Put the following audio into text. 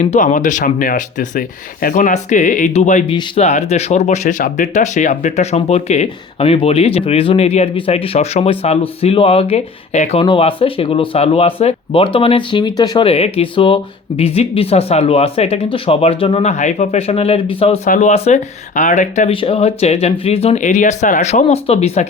কিন্তু আমাদের সামনে আসতেছে। এখন আজকে এই দুবাই ভিসার যে সর্বশেষ আপডেটটা, সেই আপডেটটা সম্পর্কে আমি বলি যে ফ্রি জোন এরিয়ার ভিসা এটি সবসময় চালু ছিল আগে, এখনও আছে, সেগুলো চালু আছে। বর্তমানে সীমিত স্বরে কিছু ভিজিট ভিসা চালু আছে, এটা কিন্তু সবার জন্য না, হাই প্রফেশনালের ভিসাও চালু আছে। আর একটা বিষয় হচ্ছে যে ফ্রি জোন এরিয়ার ছাড়া সমস্ত ভিসা।